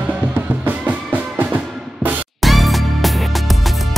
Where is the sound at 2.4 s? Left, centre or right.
Centre.